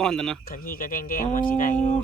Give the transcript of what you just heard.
อนนะ คันที่ก็แดงๆ มันสิได้อยู่